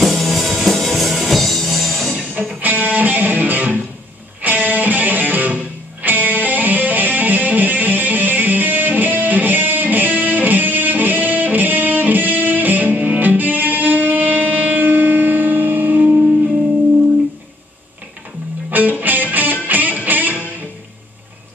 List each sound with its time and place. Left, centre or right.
0.0 s music: centre
2.6 s music: right
18.7 s music: right